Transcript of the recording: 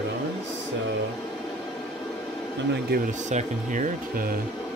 On, so I'm gonna give it a second here to